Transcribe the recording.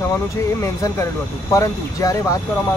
થવાનું છે એ મેન્શન કરેલું હતું. પરંતુ જ્યારે વાત કરવામાં